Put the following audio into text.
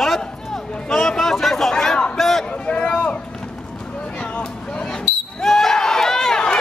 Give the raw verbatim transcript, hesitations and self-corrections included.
双方选手预备。